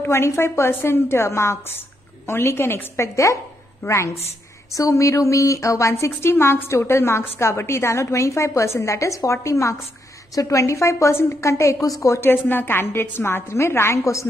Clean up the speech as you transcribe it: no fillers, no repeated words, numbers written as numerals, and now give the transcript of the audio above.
25% marks only can expect their ranks. So మీరు మీ 160 marks total marks కాబట్టి దానిలో 25%, that is 40 marks. So 25% కంటే ఎక్కువ స్కోర్ చేసిన క్యాండిడేట్స్ మాత్రమే ర్యాంక్ వస్తుంది.